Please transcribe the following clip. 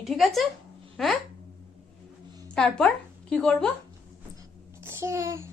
ঠিক আছে? হ্যাঁ, তারপর কি করব?